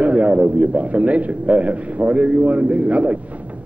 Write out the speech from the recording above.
All over your body. From nature. Whatever you want to do. I'd like.